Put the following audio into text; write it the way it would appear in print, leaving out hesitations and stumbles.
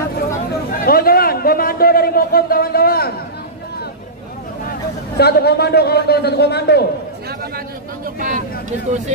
Kawan-kawan, komando dari Mokom kawan-kawan. Satu komando kawan-kawan, satu komando. Siapa Pak? Tunjuk Pak. Diskusi.